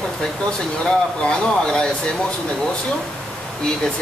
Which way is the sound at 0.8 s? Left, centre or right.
Centre.